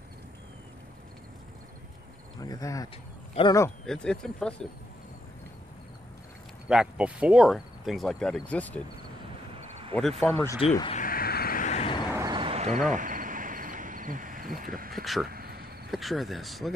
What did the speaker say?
Look at that. I don't know. It's impressive. Back before things like that existed, what did farmers do? Don't know. Look at a picture. Picture of this. Look.